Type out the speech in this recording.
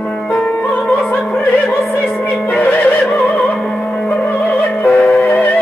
Оно закрылось из неба.